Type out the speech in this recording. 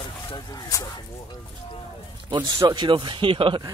More destruction over here.